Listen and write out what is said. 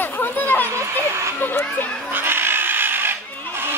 本当だ、踊ってる。踊ってる。